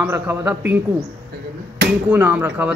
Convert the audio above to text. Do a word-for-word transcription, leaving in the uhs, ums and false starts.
रखा हुआ था पिंकू, पिंकू नाम रखा हुआ।